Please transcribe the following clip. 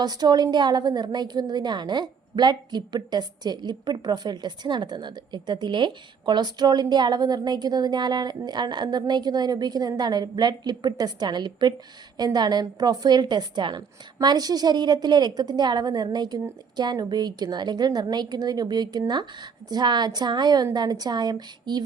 കൊളസ്ട്രോളിൻ്റെ അളവ് നിർണ്ണയിക്കുന്നതിനാണ് blood lipid test, lipid profile test നടത്തുന്നത്. രക്തത്തിലെ കൊളസ്ട്രോളിൻ്റെ അളവ് നിർണ്ണയിക്കുന്നതിന് ഉപയോഗിക്കുന്നത് എന്താണ്? ബ്ലഡ് ലിപ്പിഡ് ടെസ്റ്റാണ്. ലിപ്പിഡ് എന്താണ്? പ്രൊഫൈൽ ടെസ്റ്റാണ്. മനുഷ്യ ശരീരത്തിലെ രക്തത്തിൻ്റെ അളവ് നിർണ്ണയിക്കാൻ ഉപയോഗിക്കുന്ന അല്ലെങ്കിൽ നിർണ്ണയിക്കുന്നതിന് ഉപയോഗിക്കുന്ന ചായം എന്താണ്? ചായം.